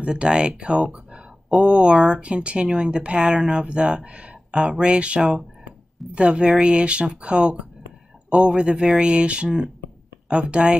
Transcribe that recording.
The Diet Coke, or continuing the pattern of the ratio, the variation of Coke over the variation of Diet.